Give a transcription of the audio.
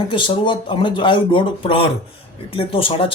કે શરૂઆત હમણાં જ આવ્યું દોઢ પ્રહર, એટલે તો સાડા